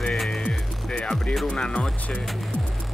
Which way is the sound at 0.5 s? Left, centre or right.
Left.